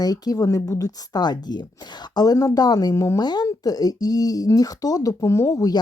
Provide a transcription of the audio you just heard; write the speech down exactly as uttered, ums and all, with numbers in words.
На якій вони будуть стадії. Але на даний момент е, і ніхто допомогу.